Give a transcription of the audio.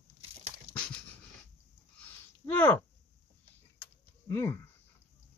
Yeah.